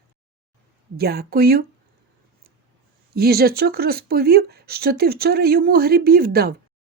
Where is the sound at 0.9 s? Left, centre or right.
Right.